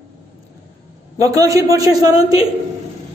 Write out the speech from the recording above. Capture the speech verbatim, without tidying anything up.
گوٚو کٲشِر پٲٹھۍ چھِ أسۍ وَنان تہِ۔